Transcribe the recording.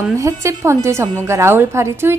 헤지펀드 전문가 라울 파리.